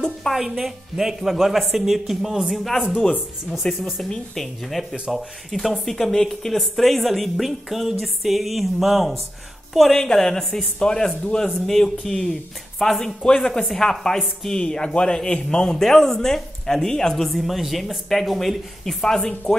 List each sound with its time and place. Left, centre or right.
0.3 s a woman's voice: centre
2.5 s a woman's voice: centre
3.6 s speech: left
4.4 s a woman's voice: centre
9.9 s speech: centre
13.0 s speech: left
17.3 s a woman's voice: centre
19.0 s speech: centre